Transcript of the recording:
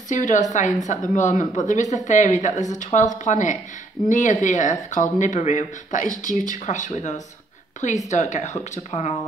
Pseudoscience at the moment, but there is a theory that there's a 12th planet near the Earth called Nibiru that is due to crash with us. Please don't get hooked up on all